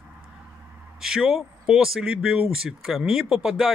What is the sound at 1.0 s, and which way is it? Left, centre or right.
Speech, centre.